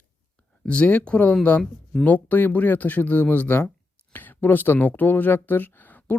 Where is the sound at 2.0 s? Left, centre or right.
Left.